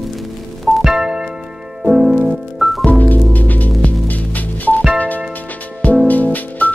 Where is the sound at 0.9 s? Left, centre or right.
Centre.